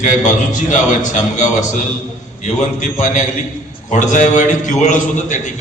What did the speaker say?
काय बाजूची गाव आहेत, शामगाव असेल, येवंती पाणी, अगदी खोडजाईवाडी, किवळला सुद्धा त्या ठिकाणी.